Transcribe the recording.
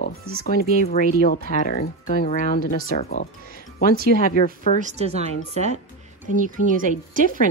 This is going to be a radial pattern going around in a circle. Once you have your first design set, then you can use a different